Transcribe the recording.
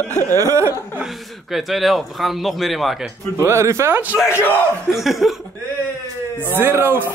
Oké, tweede helft. We gaan hem nog meer inmaken. Revenge? Lekker op! 0.